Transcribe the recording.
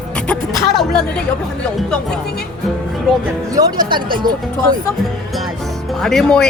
달아올랐는데 옆에 봤는데 없던 거야. 생생해? 그러면 리얼이었다니까 이거. 좋았어? 야, 씨, 말해 뭐해.